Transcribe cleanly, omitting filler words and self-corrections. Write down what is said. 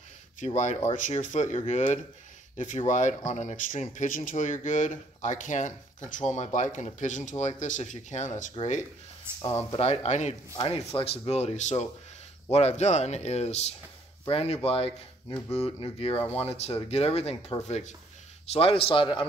If you ride arch of your foot, you're good. If you ride on an extreme pigeon toe, you're good. I can't control my bike in a pigeon toe like this. If you can, that's great. But I need flexibility. So what I've done is brand new bike, new boot, new gear. I wanted to get everything perfect. So I decided I'm